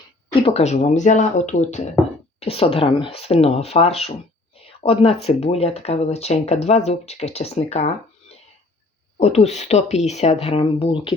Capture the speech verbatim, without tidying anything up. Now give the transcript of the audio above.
І покажу вам. Взяла отут п'ятсот грам свиного фаршу, одна цибуля така величенька, два зубчики чесника, отут сто п'ятдесят грам булки.